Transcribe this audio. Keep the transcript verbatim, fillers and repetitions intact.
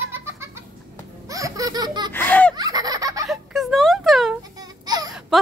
Kız ne oldu?